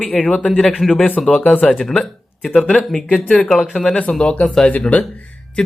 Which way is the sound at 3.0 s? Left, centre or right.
Left.